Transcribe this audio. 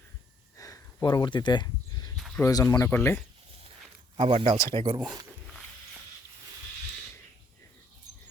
পরবর্তীতে প্রয়োজন মনে করলে আবার ডাল ছাঁটাই করব।